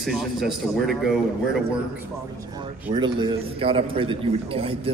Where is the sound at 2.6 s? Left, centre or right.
Centre.